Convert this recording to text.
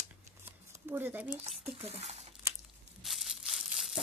Burada da bir sticker'ı.